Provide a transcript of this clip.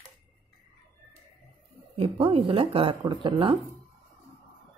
இப்போ இதில் கலர் கொடுத்துடலாம்.